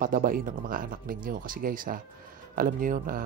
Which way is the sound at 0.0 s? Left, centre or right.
Right.